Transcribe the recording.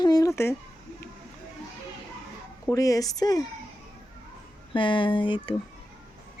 এগুলোতে কুড়ি এসছে। হ্যাঁ, এই তো।